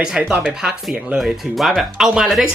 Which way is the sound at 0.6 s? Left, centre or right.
Centre.